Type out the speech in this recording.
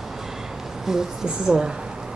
And this is a